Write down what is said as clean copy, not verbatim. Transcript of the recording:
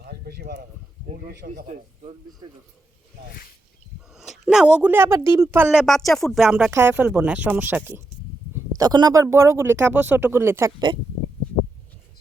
হাঁস বেশি বাড়াবো না, মুরগির সংখ্যা বাড়াবো। না, ওগুলি আবার ডিম পারলে বাচ্চা ফুটবে, আমরা খাইয়ে ফেলবো না, সমস্যা কি? তখন আবার বড়গুলি খাবো, ছোটোগুলি থাকবে।